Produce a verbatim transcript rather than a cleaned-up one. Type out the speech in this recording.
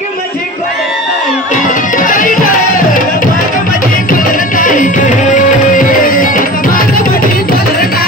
माझी.